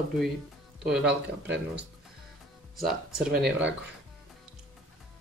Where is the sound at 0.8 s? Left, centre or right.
Centre.